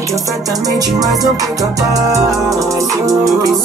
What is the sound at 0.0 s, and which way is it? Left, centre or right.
Music, right.